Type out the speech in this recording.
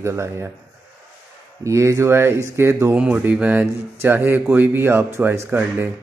आए हैं। ये जो है इसके दो मोटिव हैं, चाहे कोई भी आप चॉइस कर लें।